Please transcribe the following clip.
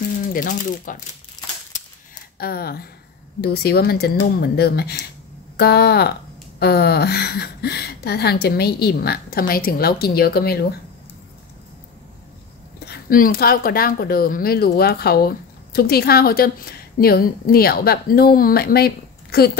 เดี๋ยวต้องดูก่อน ดูซิว่ามันจะนุ่มเหมือนเดิมไหม ก็ ท่าทางจะไม่อิ่มอะทำไมถึงเรากินเยอะก็ไม่รู้ ข้าวกระด้างกว่าเดิม ไม่รู้ว่าเขาทุกทีข้าวเขาจะเหนียวเหนียวแบบนุ่มไม่คือ